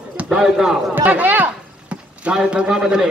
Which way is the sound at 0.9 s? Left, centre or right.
Right.